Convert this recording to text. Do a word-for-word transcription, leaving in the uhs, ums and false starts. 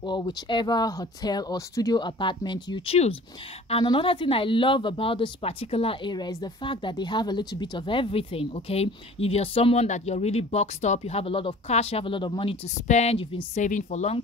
Or whichever hotel or studio apartment you choose. And another thing I love about this particular area is the fact that they have a little bit of everything, okay? If you're someone that you're really boxed up, you have a lot of cash, you have a lot of money to spend, you've been saving for a long